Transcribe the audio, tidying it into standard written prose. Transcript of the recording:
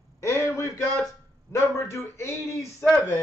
And we've got number 287.